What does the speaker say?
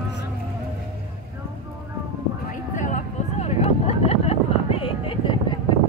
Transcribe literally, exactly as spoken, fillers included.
Majitela, pozor, jo. Mami.